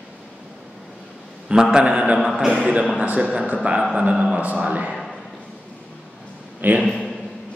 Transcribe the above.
Makan yang Anda makan tidak menghasilkan ketaatan dan amal saleh. Ya.